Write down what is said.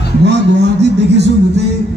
মই গুৱাহাটীত দেখিছোঁ গোটেই।